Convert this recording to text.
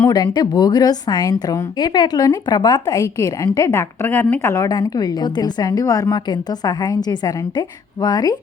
3 అంటే భోగి రోజు సాయంత్రం ఏపేటలోని ప్రభాత్ I care అంటే డాక్టర్ గారిని కలవడానికి వెళ్ళాము. తెలుసా అండి, వారు మాకు ఎంతో సహాయం చేశారంటే వారి